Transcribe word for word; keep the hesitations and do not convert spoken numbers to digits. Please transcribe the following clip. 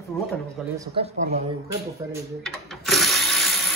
Motenos galėsiu, ką parlavojau, kaip popieriai.